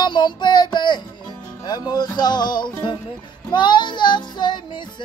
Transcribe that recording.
Come on, baby, and move over me. My love, save me.